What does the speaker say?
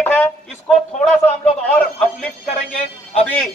है, इसको थोड़ा सा हम लोग और अपलिफ्ट करेंगे। अभी।